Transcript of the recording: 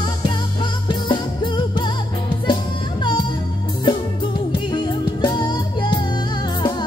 Apabila ku bersama, sungguh indahnya.